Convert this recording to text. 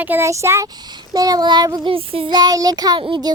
Arkadaşlar merhabalar, bugün sizlerle kamp videosu.